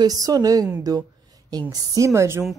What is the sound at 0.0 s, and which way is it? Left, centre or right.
Speech, right.